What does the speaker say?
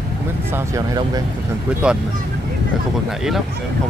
Không biết sao chiều nay đông ghê, thường cuối tuần ở khu vực này ít lắm. Hôm